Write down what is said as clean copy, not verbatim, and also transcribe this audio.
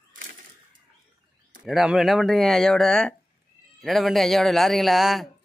என்னடா அம்மா என்ன பண்ணுறீங்க ஐயாவோட? என்னடா பண்ணுறீங்க ஐயாவோட விளாட்றீங்களா?